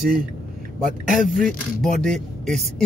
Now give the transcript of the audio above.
See, but everybody is.